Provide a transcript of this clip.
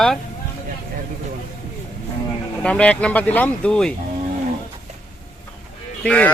ওটা আমরা 1 নাম্বার দিলাম, 2, 3।